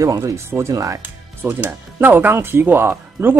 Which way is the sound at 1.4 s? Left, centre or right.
Right.